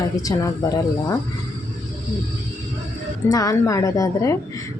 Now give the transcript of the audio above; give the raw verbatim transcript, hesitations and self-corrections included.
ಚೆನ್ನಾಗಿ ಬರಲ್ಲ. ನಾನು ಮಾಡೋದಾದರೆ.